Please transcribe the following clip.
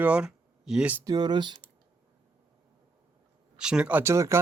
Yes diyoruz. Şimdi açılırken.